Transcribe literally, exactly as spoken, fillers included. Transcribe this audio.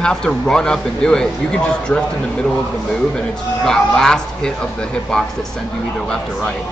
Have to run up and do it. You can just drift in the middle of the move, and it's that last hit of the hitbox that sends you either left or right.